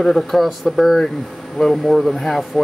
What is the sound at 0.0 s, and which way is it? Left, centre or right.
Speech, centre.